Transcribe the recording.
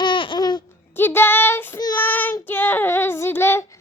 Gidersin gözle.